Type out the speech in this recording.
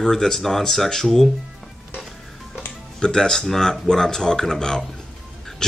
That's non-sexual, but that's not what I'm talking about.